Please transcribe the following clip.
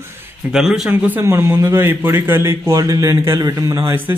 ధరల విషయానికి వస్తే మనం ముందుగా ఈ పొడి కాయలు, ఈ క్వాలిటీ లేని కాయలు వీటిని మినహాయిస్తే.